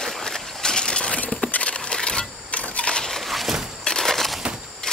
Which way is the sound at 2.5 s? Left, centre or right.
Left.